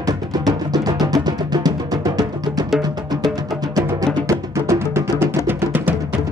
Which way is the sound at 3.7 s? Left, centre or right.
Right.